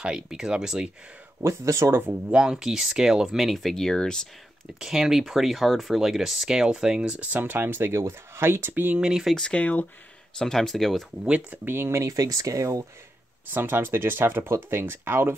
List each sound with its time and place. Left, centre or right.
0.0 s speech: centre
1.4 s speech: right
2.3 s speech: centre
4.7 s speech: centre
7.3 s speech: right
8.9 s speech: centre
9.3 s speech: centre
10.3 s speech: centre
11.2 s speech: right
12.0 s speech: right
13.5 s speech: right